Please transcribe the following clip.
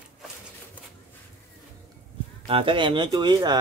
Các em nhớ chú ý là.